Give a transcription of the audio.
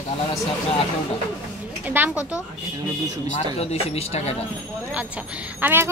Colour আছে আপনার 18টা। এর দাম কত? মাত্র 220 টাকা এটা। আচ্ছা, আমি এখন।